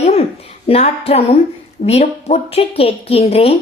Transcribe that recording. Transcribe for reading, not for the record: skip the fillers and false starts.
நாற்றமும் விருப்புற்று கேட்கின்றேன்.